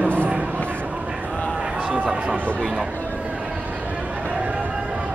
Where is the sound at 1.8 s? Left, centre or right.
Right.